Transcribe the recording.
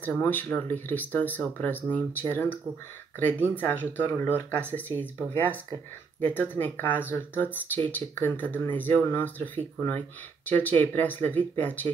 Strămoșilor lui Hristos să o prăznuim, cerând cu credință ajutorul lor ca să se izbăvească de tot necazul toți cei ce cântă Dumnezeul nostru fii cu noi, Cel ce ai preaslăvit pe acești.